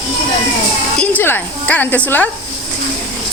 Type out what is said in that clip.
তিন চুলায়? কারেন্টের চুলা।